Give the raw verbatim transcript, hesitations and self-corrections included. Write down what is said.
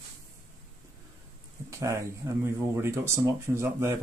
Okay, and we've already got some options up there.